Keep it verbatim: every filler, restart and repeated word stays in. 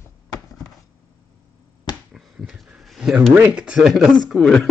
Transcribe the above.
Ja, rigged, das ist cool.